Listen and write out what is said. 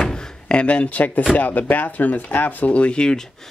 And then check this out. The bathroom is absolutely huge.